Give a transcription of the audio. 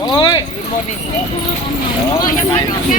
โอ้ย Good morning.